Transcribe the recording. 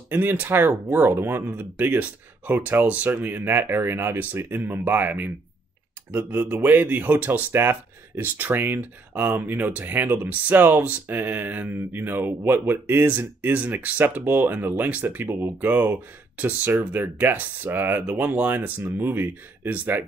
In the entire world, and one of the biggest hotels, certainly in that area and obviously in Mumbai. I mean, the way the hotel staff is trained, you know, to handle themselves and, you know, what is and isn't acceptable and the lengths that people will go to serve their guests. The one line that's in the movie is that